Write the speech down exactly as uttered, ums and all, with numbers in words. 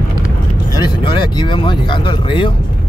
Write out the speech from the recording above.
Señores y señores, aquí vemos llegando al río.